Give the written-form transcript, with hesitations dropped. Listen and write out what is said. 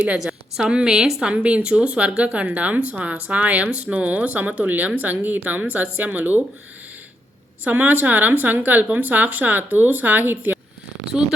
శైలజ. సమ్మె స్తంభించు స్వర్గఖండం సాయం స్నో సమతుల్యం సంగీతం సస్యములు సమాచారం సంకల్పం సాక్షాత్తు సాహిత్యం. సూత్ర.